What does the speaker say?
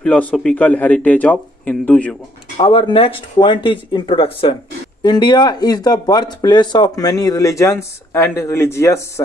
philosophical heritage of Hinduism. Our next point is introduction. India is the birthplace of many religions and religious.